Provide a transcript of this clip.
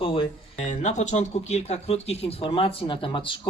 Szkoły. Na początku kilka krótkich informacji na temat szkoły.